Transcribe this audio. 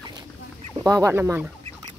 Bawa na mana.